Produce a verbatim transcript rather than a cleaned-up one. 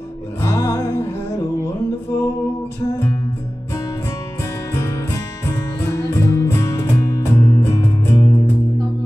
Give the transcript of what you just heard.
But I had a wonderful time.